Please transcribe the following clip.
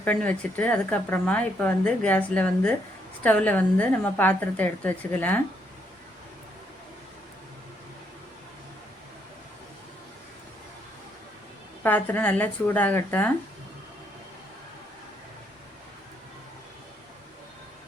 பண்ணி வச்சுட்டு அதுக்கப்புறமா இப்போ வந்து கேஸில் வந்து ஸ்டவ்வில் வந்து நம்ம பாத்திரத்தை எடுத்து வச்சுக்கலாம். பாத்திரம் நல்லா சூடாகட்டும்.